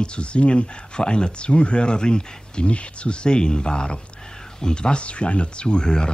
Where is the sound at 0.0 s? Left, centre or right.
Left.